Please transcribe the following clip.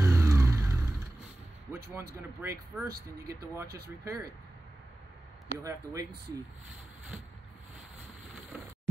Which one's going to break first, and you get to watch us repair it. You'll have to wait and see.